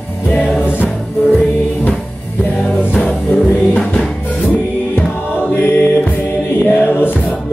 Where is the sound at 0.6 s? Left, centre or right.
Left.